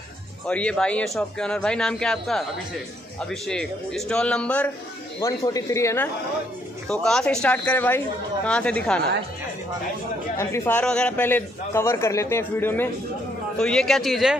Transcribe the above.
और ये भाई हैं शॉप के ऑनर। भाई नाम क्या है आपका? अभिषेक। अभिषेक। स्टॉल नंबर 143 है ना? तो कहाँ से स्टार्ट करें भाई, कहाँ से दिखाना है? एम्पलीफायर वगैरह पहले कवर कर लेते हैं इस वीडियो में। तो ये क्या चीज़ है?